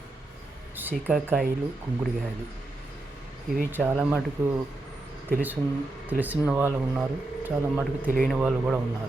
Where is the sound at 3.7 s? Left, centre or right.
Centre.